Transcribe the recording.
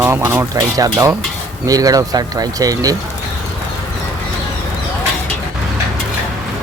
మనం ట్రై చేద్దాం. మీరు కూడా ఒకసారి ట్రై చేయండి.